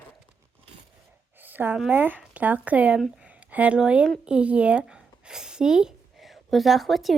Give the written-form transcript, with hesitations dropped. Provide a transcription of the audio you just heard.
Саме таким героєм і є всі у захваті.